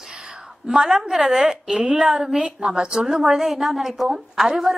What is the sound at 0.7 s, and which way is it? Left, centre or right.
A woman's voice, centre.